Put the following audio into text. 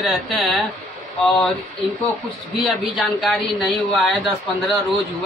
रहते हैं और इनको कुछ भी अभी जानकारी नहीं हुआ है। 10-15 रोज हुआ।